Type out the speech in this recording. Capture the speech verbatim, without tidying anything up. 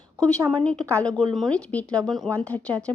খুবই সামান্য একটু কালো গোলমরিচ, বিট লবণ ওয়ান থার্ড চা।